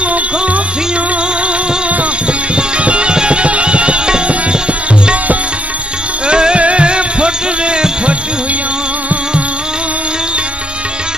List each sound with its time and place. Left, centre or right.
2.5 s music: right
6.2 s music: right